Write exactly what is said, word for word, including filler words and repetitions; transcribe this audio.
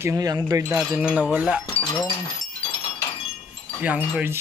Yung young bird natin na nawala. Nung young bird.